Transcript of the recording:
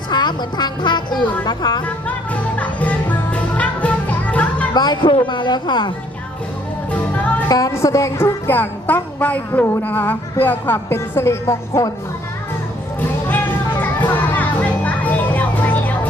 ช้าเหมือนทางภาคอื่นนะคะ ไหว้ครูมาแล้วค่ะ การแสดงทุกอย่างต้องไหว้ครูนะคะ เพื่อความเป็นสิริมงคล